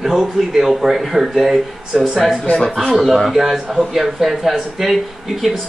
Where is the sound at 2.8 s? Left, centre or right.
Centre.